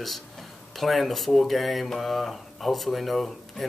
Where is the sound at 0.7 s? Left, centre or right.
Centre.